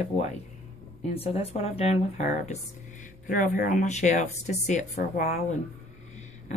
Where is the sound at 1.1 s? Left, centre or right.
Left.